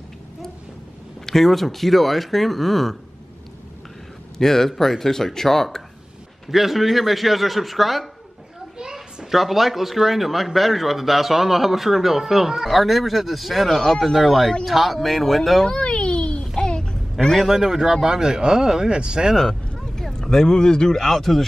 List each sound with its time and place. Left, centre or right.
1.2 s speech: centre
4.4 s speech: centre
6.5 s speech: centre
15.6 s a sound: left
16.5 s child singing: centre
17.4 s speech: centre
20.0 s speech: centre
20.9 s speech: centre